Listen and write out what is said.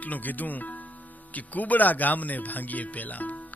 એટલું કીધું કે કુબડા ગામને ભાંગીએ પેલા.